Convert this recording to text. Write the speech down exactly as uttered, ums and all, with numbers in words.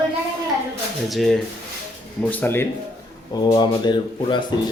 এই যে মুরসালিন, ও আমাদের পুরা সিরিজ।